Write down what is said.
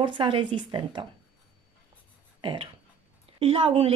Forța rezistentă R. La un